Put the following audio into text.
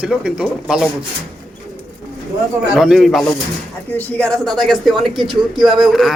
ছিল, কিন্তু ভালো বুঝে রনি, ভালো বুঝে। আর কিছু শিকার আছে দাদার কাছ থেকে অনেক কিছু, কিভাবে।